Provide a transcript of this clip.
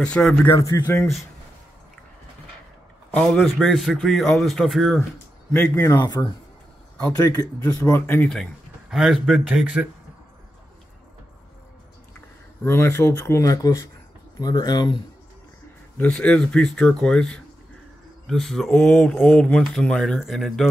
I said, we got a few things. All this basically, all this stuff here, make me an offer. I'll take it, just about anything. Highest bid takes it. Real nice old school necklace. Letter M. This is a piece of turquoise. This is an old, old Winston lighter, and it does.